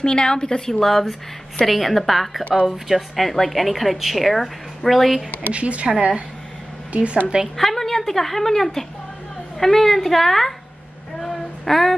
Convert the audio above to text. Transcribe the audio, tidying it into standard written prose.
Me now because he loves sitting in the back of just like any kind of chair, really. And she's trying to do something. 할머니한테 가, 할머니한테. 할머니한테 가. 아.